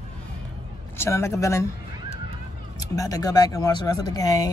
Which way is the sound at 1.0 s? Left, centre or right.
Centre.